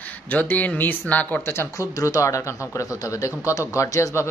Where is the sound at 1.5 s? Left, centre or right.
Left.